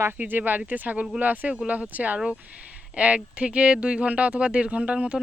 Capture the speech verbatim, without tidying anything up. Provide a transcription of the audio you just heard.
বাকি যে বাড়িতে ছাগলগুলো আছে ওগুলো হচ্ছে আরও এক থেকে দুই ঘন্টা অথবা দেড় ঘন্টার মতন।